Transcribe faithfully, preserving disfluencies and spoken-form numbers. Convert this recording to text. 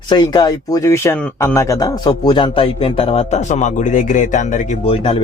So ఇంకా ఈ పూజ విషయం అన్నా కదా, సో పూజ అంతా అయిపోయిన తర్వాత సో మా గుడి దగ్గర అయితే అందరికి భోజనాలు.